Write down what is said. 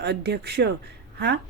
अध्यक्ष हा.